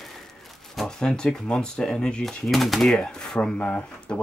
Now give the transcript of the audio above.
Authentic Monster Energy Team gear from the